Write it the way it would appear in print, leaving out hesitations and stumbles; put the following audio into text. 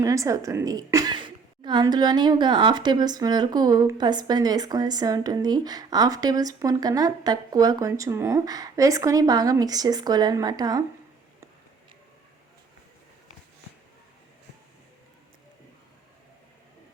Minutes అవుతుంది. అందులోనే ఒక half table spoon వరకు పసుపు అనేది వేసుకోవాల్సి ఉంటుంది. Half table spoon కన్నా తక్కువ కొంచెము వేసుకొని బాగా మిక్స్ చేసుకోవాలన్నమాట.